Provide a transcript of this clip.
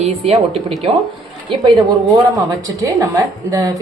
ஈஸியாக ஒட்டி பிடிக்கும். இப்போ இதை ஒரு ஓரமாக வச்சுட்டு நம்ம இந்த